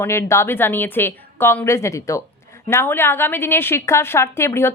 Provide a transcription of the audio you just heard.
গ্রহণের দাবি জানিয়েছে কংগ্রেস নেতৃত্ব। না হলে আগামী দিনে শিক্ষার স্বার্থে বৃহৎ।